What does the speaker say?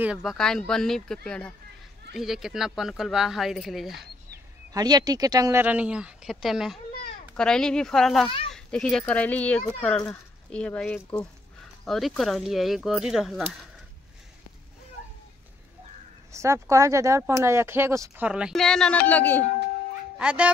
बकाइन बन्नी के पेड़ है। जे कितना पनकल बा है देख लीजिए। हरिया टीके टंगले रहनी है खेते में। करैली भी फरल है, देखी जा करैली एगो फरल है, ये बा एगो और करैली है, एगो और रहला। सब कहल जा दर पौना एक एगो फरल है। मैं ननद लगी। आधा।